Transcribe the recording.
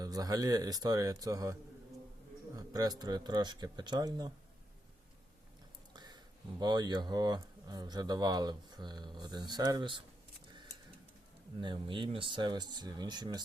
Взагалі історія цього пристрою трошки печальна, бо його вже давали в один сервіс. Не в моїй місцевості, в іншій.